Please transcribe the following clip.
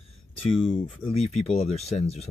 To leave people of their sins or something.